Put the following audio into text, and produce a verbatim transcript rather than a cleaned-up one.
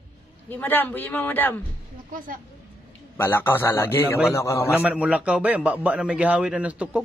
Di madam, buyi mo madam. Lako sa. Balakaw sa lagi, wala ka mas. Naman mulakaw ba, baba na may gihawid na tukog.